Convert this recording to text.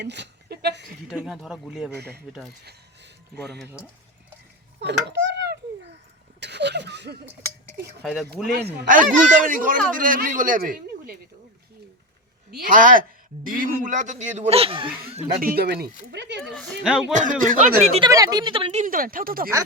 ঘিটা এখানে ধরো, গুলে যাবে। এটা যেটা আছে গরমে ধরো। ফায়দা গুলে নি। আরে গুলতে হবে নি, গরমে দিলে এমনি গলে যাবে। এমনি গুলেবে তো ঘি। হ্যাঁ, ডিম গুলা তো দিয়ে দেবো নাকি? না দিতে হবে নি? উপরে দিয়ে দে, উপরে। হ্যাঁ, উপরে দিয়ে দে, উপরে দে। দিতে হবে না, ডিম দিতে হবে না, ডিম দিতে হবে না, থাও থাও থাও।